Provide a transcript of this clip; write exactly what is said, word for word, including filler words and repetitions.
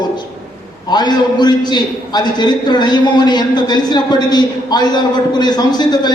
ఆయుధం గురించి అది చరిత్ర నియమం అని ఎంత తెలిసినప్పటికీ ఆయుధాలు పట్టుకునే సంసిద్ధత.